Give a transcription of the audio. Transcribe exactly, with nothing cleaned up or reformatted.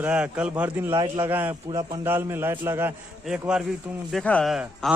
रहा है। कल भर दिन लाइट लगा है, पूरा पंडाल में लाइट लगा है, एक बार भी तुम देखा है? हाँ।